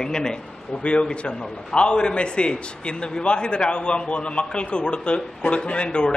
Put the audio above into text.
എങ്ങനെ ഉപയോഗിച്ചെന്നുള്ളത്. ആ ഒരു മെസ്സേജ് ഇന്ന് വിവാഹിതരാകുവാൻ പോകുന്ന മക്കൾക്ക് കൊടുക്കുന്നതിന്റെ കൂടെ.